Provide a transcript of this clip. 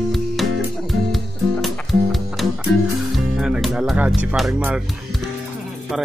Naglalakad si Paring Mark.